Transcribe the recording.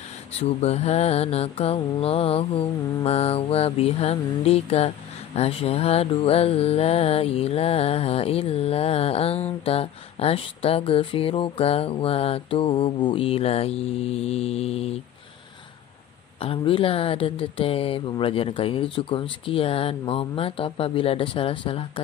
Subhanakallahumma wa bihamdika asyhadu an la ilaha illa anta astaghfiruka wa atubu ilaik. Alhamdulillah dan teteh, pembelajaran kali ini cukup sekian. Mohon maaf apabila ada salah-salah kata.